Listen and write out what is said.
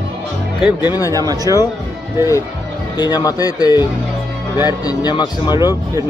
Kaip gamina nemačiau, tai kai nematai, tai vertini ne maksimaliu ir.